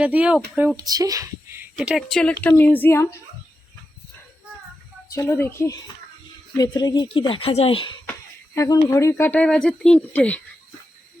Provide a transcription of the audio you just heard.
দিয়ে ওপরে উঠছি। এটা অ্যাকচুয়ালি একটা মিউজিয়াম। চলো দেখি ভেতরে গিয়ে কি দেখা যায়। এখন ঘড়ির কাঁটায় বাজে 3টে।